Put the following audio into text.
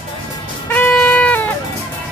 (no speech)